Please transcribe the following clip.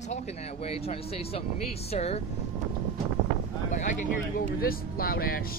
Talking that way, trying to say something to me, sir. Like I can hear you over this loud ass.